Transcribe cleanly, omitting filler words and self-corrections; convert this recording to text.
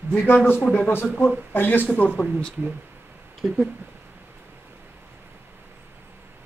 बीगा underscore data set को alias के तौर पर यूज़ किया, ठीक है।